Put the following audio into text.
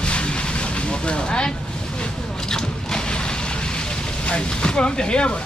来，哎，我拢食虾无？